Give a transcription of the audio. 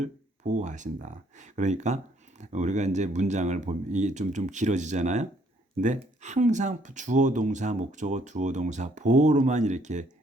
보호하신다. 그러니까 우리가 이제 문장을 보면 이게 좀 길어지잖아요. 근데 항상 주어 동사 목적어 주어 동사 보어로만 이렇게.